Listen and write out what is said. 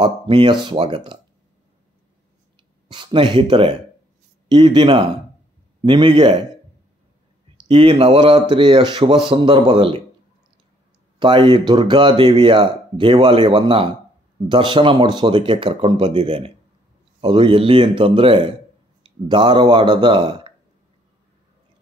ಆತ್ಮೀಯ ಸ್ವಾಗತ. ಸ್ನೇಹಿತರೆ, ಈ ದಿನ ನಿಮಗೆ ಈ ನವರಾತ್ರಿಯ ಶುಭ ಸಂದರ್ಭದಲ್ಲಿ ತಾಯಿ ದುರ್ಗಾದೇವಿಯ ದೇವಾಲಯವನ್ನು ದರ್ಶನ ಮಾಡಿಸೋದಕ್ಕೆ ಕರ್ಕೊಂಡು ಬಂದಿದ್ದೇನೆ. ಅದು ಎಲ್ಲಿ ಅಂತಂದರೆ ಧಾರವಾಡದ.